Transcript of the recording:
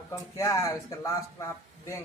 कम क्या है इसका लास्ट में आप देंगे।